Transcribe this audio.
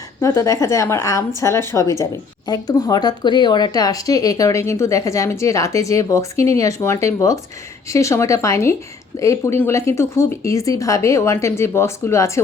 নয়তো দেখা যায় আমার আম ছালা সবই যাবে। একদম হঠাৎ করে এই অর্ডারটা আসছে, এই কারণে কিন্তু দেখা যায় আমি যে রাতে যে বক্স কিনে নিয়ে আসবো one time box, সেই সময়টা পাইনি। এই পুডিংগুলো কিন্তু খুব ইজিভাবে ওয়ান টাইম যে বক্সগুলো আছে।